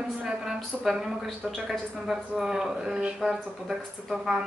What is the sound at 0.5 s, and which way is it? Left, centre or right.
Speech, centre.